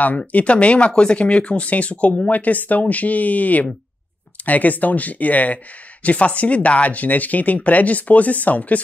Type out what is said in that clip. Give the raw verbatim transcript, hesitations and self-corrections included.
E também uma coisa que é meio que um senso comum é questão de... É questão de, é, de facilidade, né? De quem tem predisposição. Porque se